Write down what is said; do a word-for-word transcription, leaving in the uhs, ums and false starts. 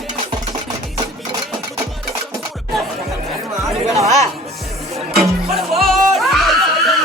வேணாவா?